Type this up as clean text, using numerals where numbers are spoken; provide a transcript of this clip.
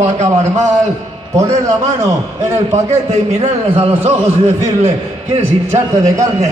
Va a acabar mal. Poner la mano en el paquete y mirarles a los ojos y decirle: ¿quieres hincharte de carne?